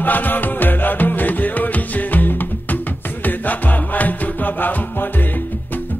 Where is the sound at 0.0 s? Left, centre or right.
Left.